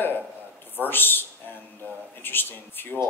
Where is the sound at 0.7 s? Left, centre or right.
Left.